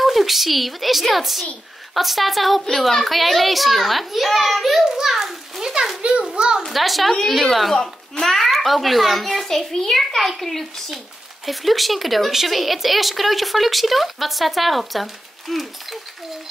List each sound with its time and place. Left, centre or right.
0.0 s a woman's voice: centre
4.9 s a sound: centre
6.7 s a woman's voice: centre